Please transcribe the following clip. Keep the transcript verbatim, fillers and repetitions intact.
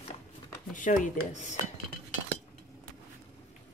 Let me show you this.